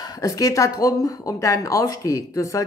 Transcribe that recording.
Es geht darum, um deinen Aufstieg. Du sollst